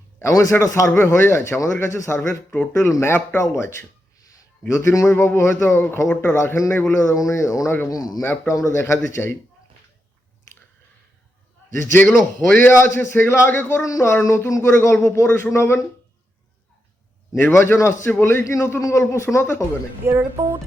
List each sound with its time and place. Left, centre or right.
0.2 s a man's voice: left
8.2 s a man's voice: left
12.0 s a man's voice: centre
12.6 s a man's voice: left
17.5 s a man's voice: left
20.1 s speech: right